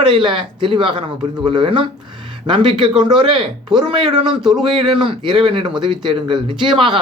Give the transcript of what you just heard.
அடிப்படையில் தெளிவாக நம்ம புரிந்து கொள்ள வேண்டும். நம்பிக்கை கொண்டோரே, பொறுமையுடனும் தொழுகையுடனும் இறைவனிடம் உதவி தேடுங்கள். நிச்சயமாக.